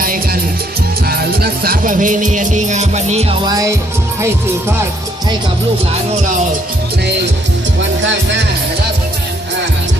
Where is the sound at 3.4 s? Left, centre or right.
Centre.